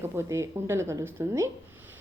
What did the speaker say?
లేకపోతే ఉండలు కలుస్తుంది.